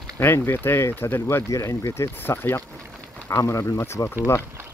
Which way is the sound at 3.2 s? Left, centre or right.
Left.